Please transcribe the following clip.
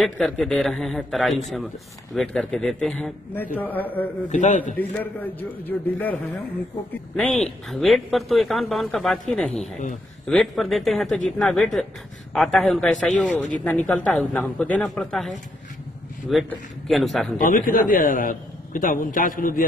Wait करके दे रहे हैं, तराजू से हम वेट करके देते हैं। नहीं तो डीलर का जो डीलर हैं उनको नहीं, वेट पर तो 51-52 का बात ही नहीं है। वेट पर देते हैं तो जितना वेट आता है उनका SIO जितना निकलता है उतना हमको देना पड़ता है, वेट के अनुसार हम अभी कितना दिया जा रहा है? कितना 49 किलो दिया।